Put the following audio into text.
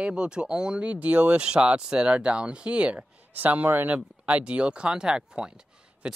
Able to only deal with shots that are down here, somewhere in an ideal contact point. If it's